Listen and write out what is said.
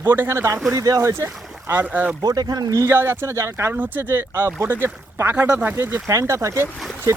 boat এখানে দাঁড় করিয়ে দেওয়া হয়েছে, আর বোট এখানে নিয়ে যাওয়া যাচ্ছে না, যার কারণ হচ্ছে যে বোটের যে পাখাটা থাকে, যে ফ্যানটা থাকে, সেই